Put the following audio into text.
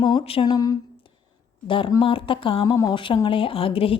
മോക്ഷണം. ധർമാർത്ഥ കാമമോക്ഷങ്ങളെ ആഗ്രഹിക്കുന്ന.